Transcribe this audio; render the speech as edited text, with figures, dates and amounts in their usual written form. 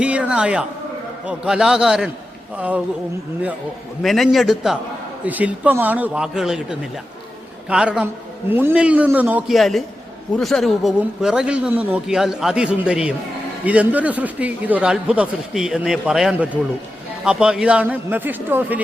ധീരനായ കലാകാരൻ മെനഞ്ഞെടുത്ത ശില്പമാണ്. വാക്കുകൾ കിട്ടുന്നില്ല. കാരണം മുന്നിൽ നിന്ന് നോക്കിയാൽ പുരുഷരൂപവും പിറകിൽ നിന്ന് നോക്കിയാൽ അതിസുന്ദരിയും. ഇതെന്തൊരു സൃഷ്ടി, ഇതൊരു അത്ഭുത സൃഷ്ടി എന്നേ പറയാൻ പറ്റുള്ളൂ. അപ്പോൾ ഇതാണ് മെഫിസ്റ്റോഫിലി.